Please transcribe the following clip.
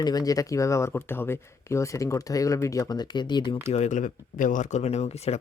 নেবেন যে এটা কীভাবে ব্যবহার করতে হবে, কীভাবে সেটিং করতে হয়, এগুলো ভিডিও আপনাদেরকে দিয়ে দিব, কীভাবে এগুলো ব্যবহার করবেন এবং কি সেট।